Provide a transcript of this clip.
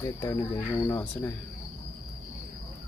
Cái tờ này để dùng nó xem này.